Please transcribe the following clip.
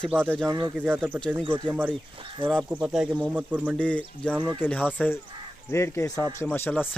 बात है, जानवरों की ज़्यादातर परचेजिंग होती है हमारी, और आपको पता है कि मोहम्मदपुर मंडी जानवरों के लिहाज से रेट के हिसाब से माशाल्लाह।